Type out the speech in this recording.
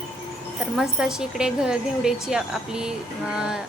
तर मस्त अशी इकडे घेवड्याची आपली.